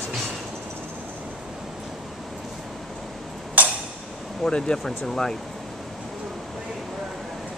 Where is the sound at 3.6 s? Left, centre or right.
Right.